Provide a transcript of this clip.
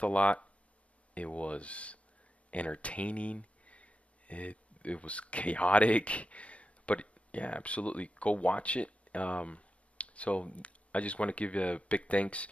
A lot. It was entertaining. It was chaotic, but yeah, absolutely. Go watch it. So I just want to give you a big thanks.